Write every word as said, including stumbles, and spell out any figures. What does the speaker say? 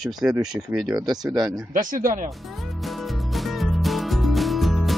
В следующих видео. До свидания. До свидания.